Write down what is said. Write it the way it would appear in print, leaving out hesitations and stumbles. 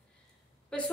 Pessoal,